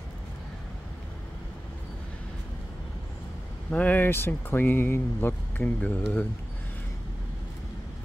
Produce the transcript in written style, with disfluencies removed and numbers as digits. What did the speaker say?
Nice and clean, looking good.